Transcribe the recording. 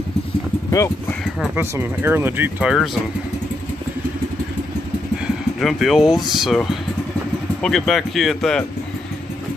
Well, we're gonna put some air in the Jeep tires and jump the olds, so we'll get back to you at that.